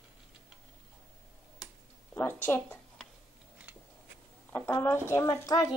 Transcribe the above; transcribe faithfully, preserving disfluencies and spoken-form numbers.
Machete. Ata mă trage.